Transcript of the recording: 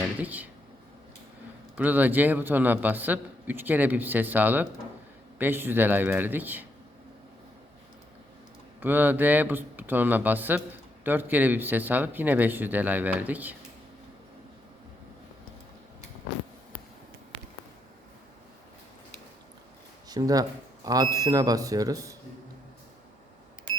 Verdik. Burada C butonuna basıp 3 kere bip sesi alıp 500 delay verdik. Burada D butonuna basıp 4 kere bip sesi alıp yine 500 delay verdik. Şimdi A tuşuna basıyoruz.